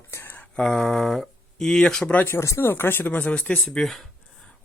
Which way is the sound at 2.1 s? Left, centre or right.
Left.